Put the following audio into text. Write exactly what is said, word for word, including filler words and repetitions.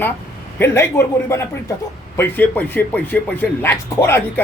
हे लय गोरगरिबांना पीडित जातो. पैसे, पैसे, पैसे, पैसे, लाचखोर अधिकारी.